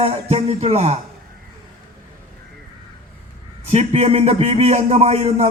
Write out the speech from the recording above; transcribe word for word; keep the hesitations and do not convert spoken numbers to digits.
ചെന്നിട്ടുള്ള C P എമ്മിന്റെ P B അംഗമായിരുന്ന.